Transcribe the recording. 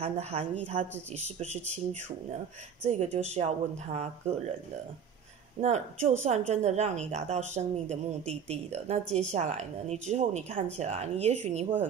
的含义，他自己是不是清楚呢？这个就是要问他个人的。那就算真的让你达到生命的目的地了，那接下来呢？你之后你看起来，你也许你会很。